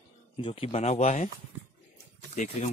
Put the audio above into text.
जो कि बना हुआ है, देख रहे होंगे।